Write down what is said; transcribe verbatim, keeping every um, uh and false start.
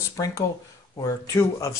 Sprinkle or two of